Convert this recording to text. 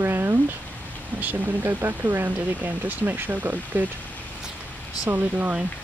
Round. Actually, I'm going to go back around it again just to make sure I've got a good solid line.